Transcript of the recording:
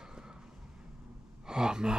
Oh man.